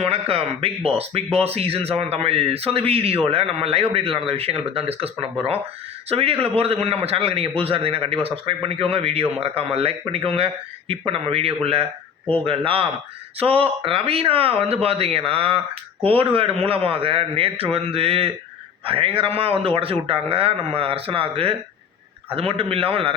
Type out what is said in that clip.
வணக்கம். Bigg Boss season 7 Tamil. So அந்த வீடியோவில் நம்ம லைவ் அப்டேட்டில் நடந்த விஷயங்கள் பற்றி தான் டிஸ்கஸ் பண்ண போகிறோம். ஸோ வீடியோக்குள்ளே போகிறதுக்கு முன்னே நம்ம சேனலுக்கு நீங்கள் புதுசாக இருந்தீங்கன்னா கண்டிப்பாக சப்ஸ்கிரைப் பண்ணிக்கோங்க, வீடியோ மறக்காமல் லைக் பண்ணிக்கோங்க. இப்போ நம்ம வீடியோக்குள்ளே போகலாம். ஸோ ரவீனா வந்து பார்த்தீங்கன்னா கோடு வேர்டு மூலமாக நேற்று வந்து பயங்கரமாக வந்து உடச்சி விட்டாங்க நம்ம அர்ச்சனாவுக்கு. அது மட்டும் இல்லாமல்.